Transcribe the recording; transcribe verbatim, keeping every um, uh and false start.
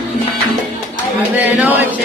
De noche.